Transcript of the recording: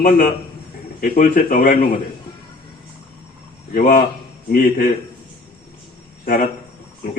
संबंध 1994मध्ये जेव्हा मी इथे शहरात नोकरी.